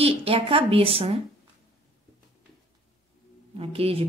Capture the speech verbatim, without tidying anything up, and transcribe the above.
É a cabeça, né? Aqui de